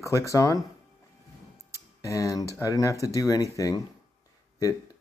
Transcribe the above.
Clicks on, and I didn't have to do anything. It